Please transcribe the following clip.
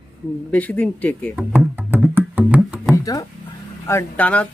বেশি দিন টেকে। এইটা আর ডানা।